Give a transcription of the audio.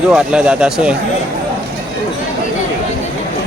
જો આટલા દાતા છે.